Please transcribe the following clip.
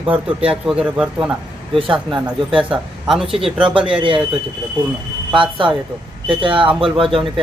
भरतो, टॅक्स वगैरे भरतो ना, जो शासनानं जो पैसा अनुसूचित ट्रायबल एरिया येतो तिकडे पूर्ण 5-6 येतो, त्याच्या अंमलबजावणी.